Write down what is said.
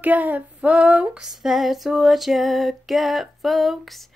Get, folks. That's what you get, folks.